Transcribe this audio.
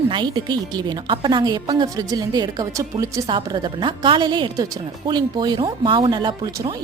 நைட்டுக்கு இட்லி வேணும். அப்போ நாங்கள் எப்போங்க ஃப்ரிட்ஜிலேருந்து எடுக்க வச்சு புளிச்சு சாப்பிட்றது அப்படின்னா காலையிலே எடுத்து வச்சிருங்க. கூலிங் போயிடும், மாவு நல்லா புளிச்சிரும்.